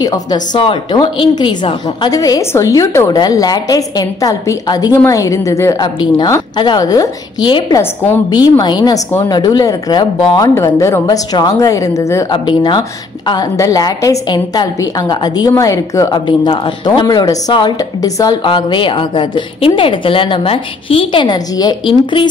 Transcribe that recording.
Of the சால்ட்டும் increase ஆகும். அதுவே சொல்யூட்டோட லேட்டிஸ் என்தால்பி அதிகமாக இருந்தது அப்படின்னா, அதாவது ஏ பிளஸ்க்கும் பி மைனஸ்க்கும் நடுவில் இருக்கிற பாண்ட் வந்து ரொம்ப ஸ்ட்ராங்காக இருந்தது அப்படின்னா அந்த லேட்டிஸ் என்தால்பி அங்கே அதிகமாக இருக்கு அப்படின்னு தான் அர்த்தம். நம்மளோட சால்ட் டிசால்வ் ஆகவே ஆகாது. இந்த இடத்துல நம்ம ஹீட் எனர்ஜியை இன்க்ரீஸ்